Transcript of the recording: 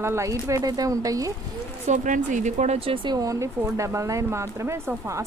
Light weight అయితే ఉంటాయి. So friends, ఇది కూడా వచ్చేసి ఓన్లీ 499 మాత్రమే. So fast.